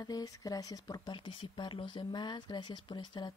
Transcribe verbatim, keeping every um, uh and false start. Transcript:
Gracias por participar los demás, gracias por estar.